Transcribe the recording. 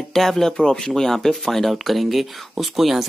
Developer option को यहाँ पे फाइंड आउट करेंगे, उसको यहाँ से।